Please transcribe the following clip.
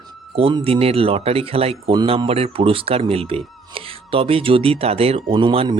কোন দিনের লটারি খেলায় কোন নাম্বারের পুরস্কার মিলবে। তবে যদি তাদের অনুমান।